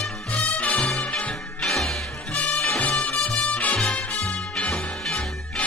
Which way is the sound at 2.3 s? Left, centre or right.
Left.